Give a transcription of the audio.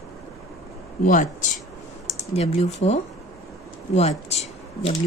Watch. W for watch.